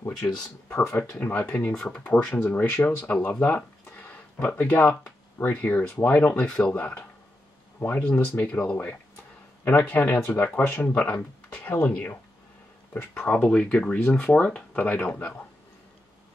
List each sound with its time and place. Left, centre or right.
0.7 s speech: left
13.2 s speech: centre